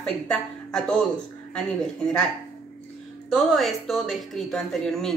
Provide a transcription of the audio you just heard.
Afecta a todos a nivel general. Todo esto descrito anteriormente.